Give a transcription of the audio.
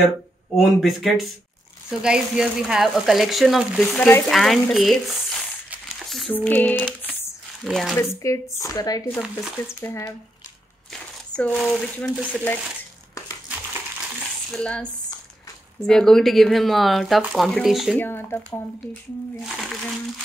Their own biscuits. So guys, here we have a collection of biscuits and cakes. So, cakes, yeah, biscuits, varieties of biscuits we have. So which one to select? Vilas. We are going to give him a tough competition. Yeah, tough competition. We have to give him.